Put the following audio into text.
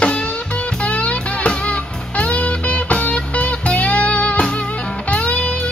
(no speech)